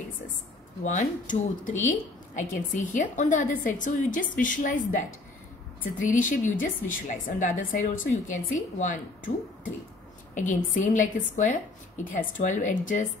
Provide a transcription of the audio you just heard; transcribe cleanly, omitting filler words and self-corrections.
Faces. 1, 2, 3. I can see here on the other side. So you just visualize that. It's a 3D shape, you just visualize. On the other side also you can see 1, 2, 3. Again, same like a square. It has 12 edges.